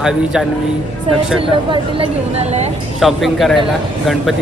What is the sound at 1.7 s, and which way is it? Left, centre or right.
Speech, centre.